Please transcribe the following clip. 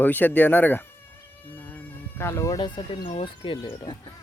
भविष्यात देणार का? नाही नाही, कालवडासाठी नवस केले राव.